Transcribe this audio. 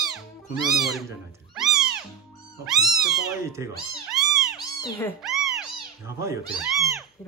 この世の終わりみたいになってる。あ、めっちゃ可愛い手が。やばいよ手。